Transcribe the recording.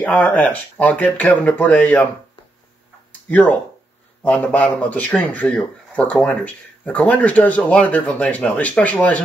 I'll get Kevin to put a euro on the bottom of the screen for you for Coenders. Now, Coenders does a lot of different things now. They specialize